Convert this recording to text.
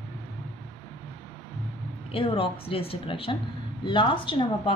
இது ஒரு oxidised reaction. Last நம்ம.